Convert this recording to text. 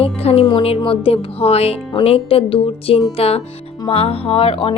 অনেকখানি মনের মধ্যে ভয়, অনেকটা দুশ্চিন্তা, মা হওয়ার।